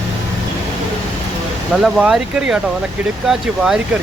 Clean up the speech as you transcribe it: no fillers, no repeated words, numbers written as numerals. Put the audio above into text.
നല്ല വാരിക്കറി കേട്ടോ, നല്ല കിടുക്കാച്ചി വാരിക്കറി.